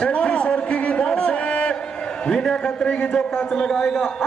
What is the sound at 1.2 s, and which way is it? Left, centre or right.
Music, left.